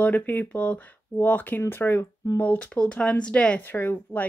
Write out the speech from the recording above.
Load of people walking through multiple times a day through like